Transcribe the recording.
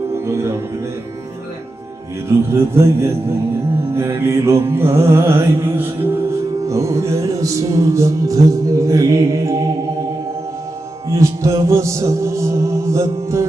പ്രോഗ്രാമാണ്. പിന്നെ ഇരുഹൃദയങ്ങളിലൊന്നായി വീശി നവ്യസുഗന്ധങ്ങൾ ഇഷ്ടവസന്തത്ത.